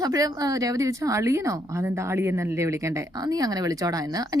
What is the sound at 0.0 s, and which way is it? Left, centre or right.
A woman's voice, centre.